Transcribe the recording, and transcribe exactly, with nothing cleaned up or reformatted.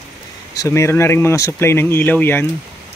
So meron na ring mga supply ng ilaw yan.